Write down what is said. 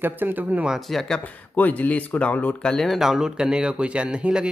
Description, तो फिर वहाँ से जाकर आपको इजीली इसको डाउनलोड कर लेना। डाउनलोड करने का कोई चार्ज नहीं लगेगा।